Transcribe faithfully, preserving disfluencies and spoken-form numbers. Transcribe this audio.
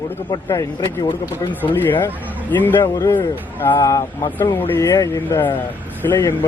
ஒடுக்கப்பட்ட இன்றைக்கு ஒடுக்கப்பட்டன்னு சொல்லுகிற இந்த ஒரு ஆ, மக்களுடைய இந்த சிலை என்பது.